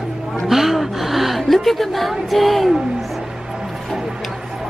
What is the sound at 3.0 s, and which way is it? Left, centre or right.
Music, centre.